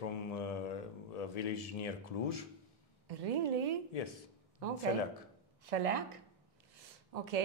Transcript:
From a village near Cluj. Really? Yes. Okay. Feleac. Feleac? Okay.